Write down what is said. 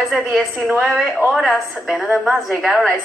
De 19 horas, ve nada más, llegaron a